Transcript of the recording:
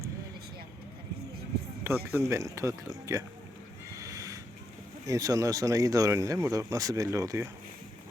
Tatlım benim, tatlım gel. İnsanlar sana iyi davranıyor değil mi? Burada bak nasıl belli oluyor.